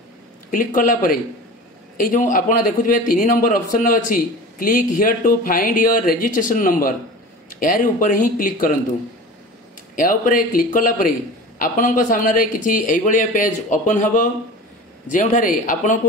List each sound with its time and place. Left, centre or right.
0.5 s a man's voice: left
9.9 s a man's voice: left